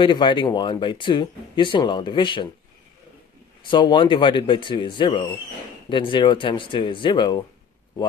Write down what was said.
By dividing 1 by 2 using long division. So 1 divided by 2 is 0, then 0 times 2 is 0, 1.